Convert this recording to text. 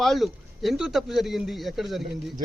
వాళ్ళు ఎందుకు తప్పు జరిగింది, ఎక్కడ జరిగింది?